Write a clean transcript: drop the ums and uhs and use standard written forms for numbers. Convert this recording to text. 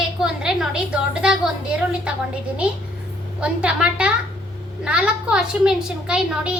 ಬೇಕು ಅಂದರೆ ನೋಡಿ, ದೊಡ್ಡದಾಗಿ ಒಂದು ಈರುಳ್ಳಿ ತಗೊಂಡಿದ್ದೀನಿ, ಒಂದು ಟಮಾಟ, 4 ಹಸಿಮೆಣ್ಸಿನ್ಕಾಯಿ. ನೋಡಿ.